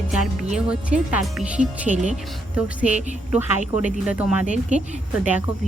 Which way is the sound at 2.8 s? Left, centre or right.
Centre.